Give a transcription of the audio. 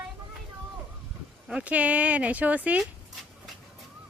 โอเค ไหนโชว์สิ